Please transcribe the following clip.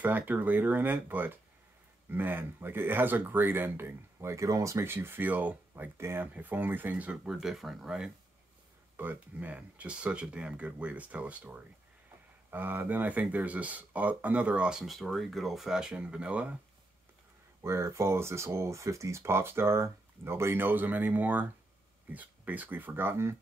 Factor later in it, but man, like, it has a great ending. Like, it almost makes you feel like, damn, if only things were different, right? But man, just such a damn good way to tell a story. Then I think there's this another awesome story, Good Old Fashioned Vanilla, where it follows this old 50s pop star. Nobody knows him anymore. He's basically forgotten.